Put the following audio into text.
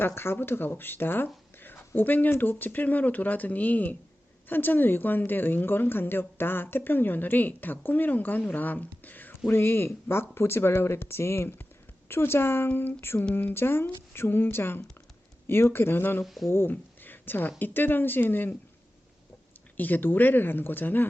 자, 가부터 가봅시다. 500년 도읍지 필마로 돌아드니 산천은 의구한데 은걸은 간데없다. 태평연월이 다 꿈이런가 하노라. 우리 막 보지 말라 그랬지. 초장, 중장, 종장 이렇게 나눠놓고, 자, 이때 당시에는 이게 노래를 하는 거잖아.